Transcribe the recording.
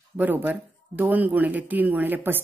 बरोबर 2 गुणिले 3 गुणिले 35.